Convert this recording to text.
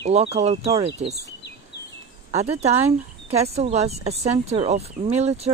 Local authorities. At the time, castle was a center of military.